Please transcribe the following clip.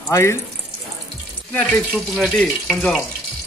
Oil. Type சூப்புங்காட்டி கொஞ்சம்.